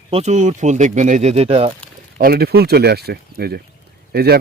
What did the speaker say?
প্রচুর ফুল দেখবেন, এই যে যেটা অলরেডি ফুল চলে আসছে, এই যে।